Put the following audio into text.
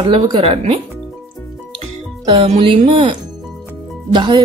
සරලව කරන්නේ. මුලින්ම 10.